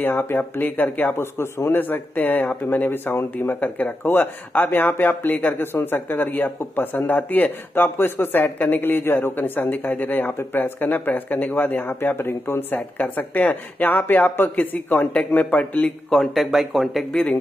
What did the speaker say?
यहाँ पे आप प्ले करके आप उसको सुन सकते हैं। यहाँ पे मैंने अभी साउंड धीमा करके रखा हुआ है, आप यहाँ पे आप प्ले करके सुन सकते हैं। अगर ये आपको पसंद आती है तो आपको इसको सेट करने के लिए जो एरो का निशान दिखाई दे रहा है यहाँ पे प्रेस करना है। प्रेस करने के बाद यहाँ पे आप रिंगटोन सेट कर सकते हैं। यहाँ पे आप किसी कॉन्टेक्ट में particularly contact by contact भी।